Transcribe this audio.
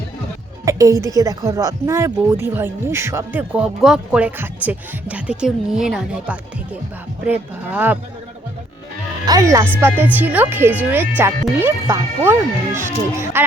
এইদিকে দেখো রত্নার বৌদি ভাই নিঃশব্দে গপ গপ করে খাচ্ছে, যাতে কেউ নিয়ে না নেয় পাত থেকে। বাপরে বাপ। আর লাস্ট পাতে ছিল খেজুরের চাটনি, পাঁপড়, মিষ্টি। আর।